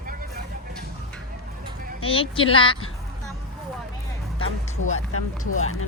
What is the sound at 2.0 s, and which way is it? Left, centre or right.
Speech, centre.